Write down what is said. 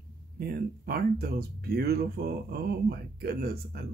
And aren't those beautiful? Oh my goodness, I